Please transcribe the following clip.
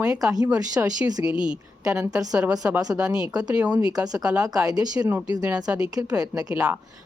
काही वर्ष अशीच गेली. त्यानंतर सर्व सभासदांनी एकत्र येऊन विकासकाला कायदेशीर नोटीस देण्याचा देखील प्रयत्न केला.